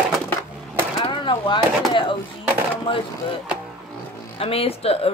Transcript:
I don't know why I said OG so much, but I mean, it's the